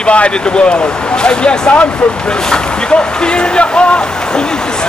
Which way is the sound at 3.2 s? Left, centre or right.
Left.